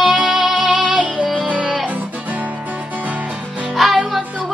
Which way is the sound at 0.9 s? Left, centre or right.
Right.